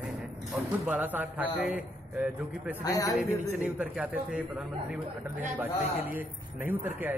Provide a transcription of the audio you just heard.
हैं और खुद बाला साहब ठाकरे जो कि प्रेसिडेंट के लिए भी नीचे नहीं उतर के आते थे, प्रधानमंत्री अटल बिहारी वाजपेयी के लिए नहीं उतर के आए।